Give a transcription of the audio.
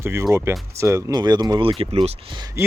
В Європі. Це, ну, я думаю, великий плюс. І